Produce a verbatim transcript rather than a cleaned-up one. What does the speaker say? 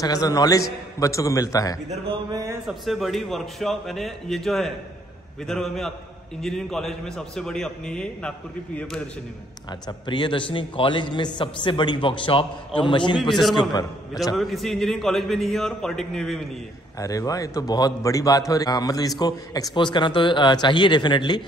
खासा नॉलेज बच्चों को मिलता है। विदर्भ में सबसे बड़ी वर्कशॉप यानी ये जो है विदर्भ में इंजीनियरिंग कॉलेज में सबसे बड़ी अपनी ही नागपुर की प्रिय प्रदर्शनी में। अच्छा, प्रियदर्शनी कॉलेज में सबसे बड़ी वर्कशॉप जो मशीन प्रोसेस के ऊपर। विदर्भ में किसी इंजीनियरिंग कॉलेज में नहीं है और पॉलिटेक्निक में भी नहीं है। अरे वाह, ये तो बहुत बड़ी बात है और आ, मतलब इसको एक्सपोज करना तो चाहिए डेफिनेटली।